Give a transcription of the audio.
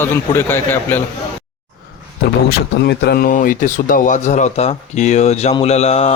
अजून पुढे काय काय आपल्याला. तर बघू शकतात मित्रांनो, इथे सुद्धा वाद झाला होता की ज्या मुलाला.